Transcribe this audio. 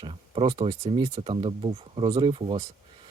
Просто ось це місце, там, де був розрив у вас.